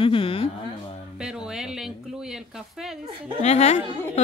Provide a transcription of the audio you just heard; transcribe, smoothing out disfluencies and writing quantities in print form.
Pero él le incluye el café, dice. Ajá.